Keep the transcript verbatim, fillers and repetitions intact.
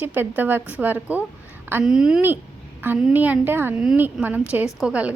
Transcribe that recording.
పెద్ద వర్క్స్ వరకు అన్నీ అన్నీ అంటే అన్నీ మనం చేసుకోగల.